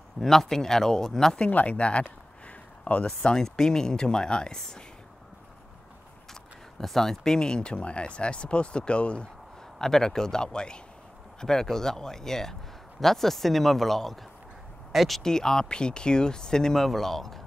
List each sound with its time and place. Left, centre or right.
0.2 s speech: centre
1.5 s speech: left
3.1 s speech: centre
6.8 s speech: centre; by 9.3 s left
9.8 s speech: centre